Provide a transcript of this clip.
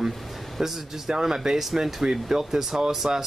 This is just down in my basement. We built this house last